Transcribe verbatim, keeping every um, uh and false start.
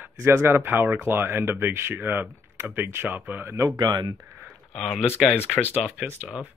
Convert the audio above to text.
These guys got a power claw and a big sh- uh, a big chopper. No gun. Um, this guy is Kristoff Pistoff.